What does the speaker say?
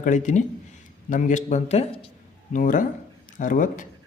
ಕಳಿತೀನಿ. ನಮ್ಗೆ ಎಷ್ಟು ಬಂತೆ? 160.